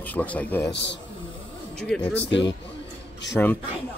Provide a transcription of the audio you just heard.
Which looks like this. It's the shrimp.